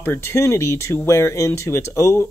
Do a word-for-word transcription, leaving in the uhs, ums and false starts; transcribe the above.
Opportunity to wear into its